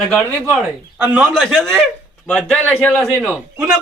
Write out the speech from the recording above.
ગણવી પડે. અને નામ લખે છે? બધા લખેલા છે નો. કુને?